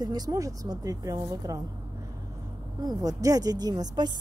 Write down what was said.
Не сможет смотреть прямо в экран. Ну вот, дядя Дима, спасибо.